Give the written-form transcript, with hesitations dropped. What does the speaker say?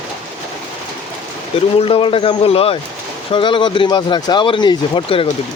এরকম উল্টা পাল্টা কাম করলো হয়। সকালে কতদিন মাছ রাখছে, আবার নিয়েছে ফট করে কতদিন।